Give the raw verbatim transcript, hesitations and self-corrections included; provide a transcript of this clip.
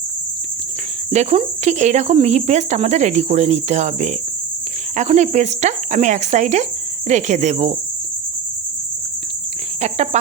দেখুন, ঠিক এইরকম মিহি পেস্ট আমাদের রেডি করে নিতে হবে। এখন এই পেস্টটা আমি এক সাইডে রেখে দেব। একটা।